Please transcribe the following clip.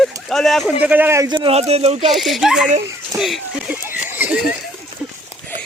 তাহলে এখন দেখা যাক একজনের হাতে নৌকা, সে কি করে।